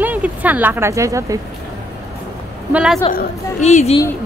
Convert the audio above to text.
किती छान लाकडाच्या ह्याच्यात आहे. मला असं इजी.